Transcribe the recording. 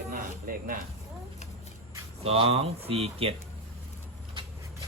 หน้า เลขหน้า 247.